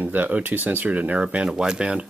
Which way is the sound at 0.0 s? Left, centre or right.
Right.